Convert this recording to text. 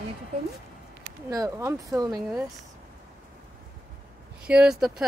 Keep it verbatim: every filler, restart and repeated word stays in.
No, I'm filming this. Here's the.